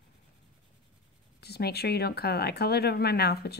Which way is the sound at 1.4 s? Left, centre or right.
Left.